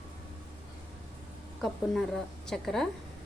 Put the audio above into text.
కప్పున్నర చక్కెర.